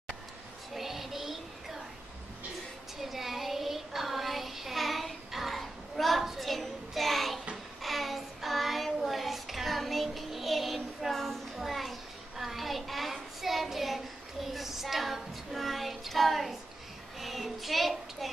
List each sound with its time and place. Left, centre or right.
0.7 s child singing: centre
3.0 s child singing: centre
11.5 s a sound: centre
17.2 s child singing: centre